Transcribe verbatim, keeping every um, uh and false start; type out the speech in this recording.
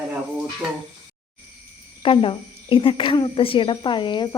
പൂത്തു. കണ്ടോ, ഇതൊക്കെ മുത്തശ്ശിയുടെ പഴയ.